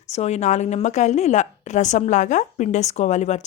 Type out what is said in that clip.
So ఈ 4 నిమ్మకాయలని ఇలా రసంలాగా పిండేసుకోవాలి.